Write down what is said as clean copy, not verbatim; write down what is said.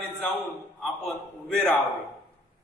जाऊन आपण उभे राहावे.